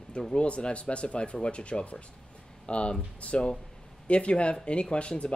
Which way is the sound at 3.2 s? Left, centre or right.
Left.